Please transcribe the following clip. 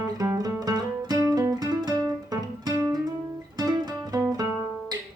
(no speech)